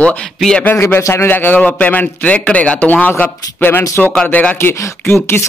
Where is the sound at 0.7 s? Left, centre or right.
Left.